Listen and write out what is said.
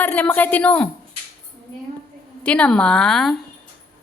మరి నిమ్మకాయ తిను, తినమ్మా.